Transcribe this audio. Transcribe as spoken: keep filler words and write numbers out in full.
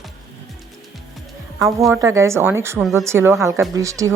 আবহাওয়াটা গাইস অনেক সুন্দর ছিল, হালকা বৃষ্টি।